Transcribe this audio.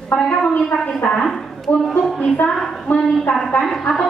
Mereka meminta kita untuk bisa meningkatkan atau